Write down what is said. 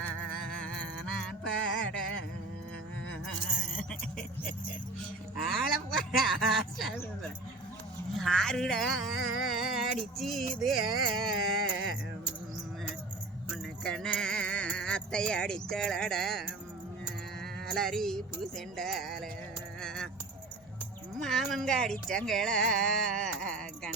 நான் பாட ஆளப்பாட ஆருடா அடிச்சுது உனக்கண்ண அத்தை அடிச்சளட அலறி பூசெண்டால மாமங்க அடிச்சங்கள.